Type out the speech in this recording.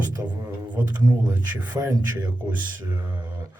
Воткнули чи фен, чи якусь.